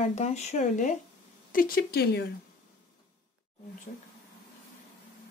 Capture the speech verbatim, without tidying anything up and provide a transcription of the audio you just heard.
Yerden şöyle dikip geliyorum. Olacak.